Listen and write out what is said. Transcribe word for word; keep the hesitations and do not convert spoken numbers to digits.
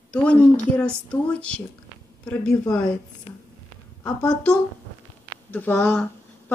Тоненький росточек пробивается, а потом два.